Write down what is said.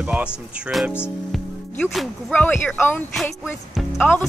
Awesome trips. You can grow at your own pace with all the